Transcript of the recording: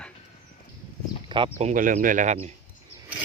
ครับผมก็เริ่มเลื่อยแล้วครับนี่